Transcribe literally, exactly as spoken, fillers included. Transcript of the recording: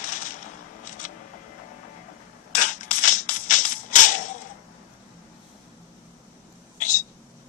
(no speech)